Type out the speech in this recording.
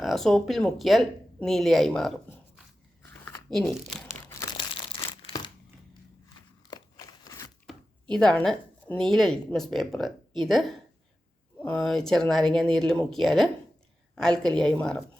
സോപ്പിൽ മുക്കിയാൽ നീലയായി മാറും. ഇനി ഇതാണ് നീല ലിറ്റ്മസ് പേപ്പർ. ഇത് ചെറുനാരങ്ങ നീരിൽ മുക്കിയാൽ ആൽക്കലിയായി മാറും.